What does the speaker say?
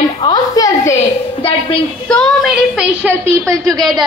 An auspicious day that brings so many special people together.